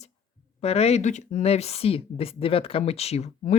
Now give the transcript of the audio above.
Перейдуть не всі, десь дев'ятка мечів. Ми